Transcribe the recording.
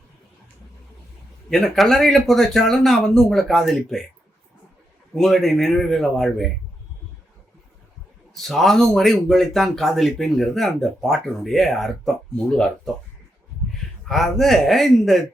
என்னை கல்லறையில் புதைச்சாலும் நான் வந்து உங்களை காதலிப்பேன், உங்களுடைய நினைவுகளை வாழ்வேன், சாகும் வரை உங்களைத்தான் காதலிப்பேங்கிறது அந்த பாட்டினுடைய அர்த்தம், முழு அர்த்தம். அதை இந்த